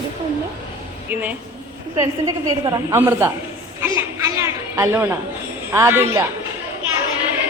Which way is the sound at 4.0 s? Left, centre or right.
Centre.